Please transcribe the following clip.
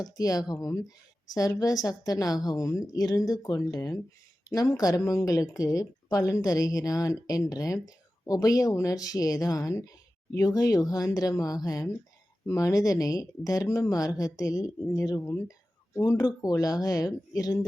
சக்தியாகவும் சர்வ சக்தனாகவும் இருந்து கொண்டு நம் கர்மங்களுக்கு பலன் தருகிறான் என்ற உபய உணர்ச்சியேதான் யுக யுகாந்திரமாக மனிதனை தர்ம மார்க்கத்தில் நிறுவும் ஊன்றுகோலாக இருந்து.